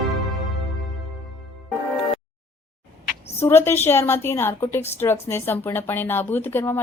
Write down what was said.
સુરત શહેરમાંથી નાર્કોટિક્સ ડ્રગ્સને સંપૂર્ણપણે નાબૂદ કરવા.